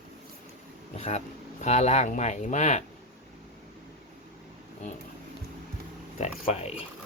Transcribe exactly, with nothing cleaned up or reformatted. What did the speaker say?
นะครับผ้าล่างใหม่มาก สายไฟ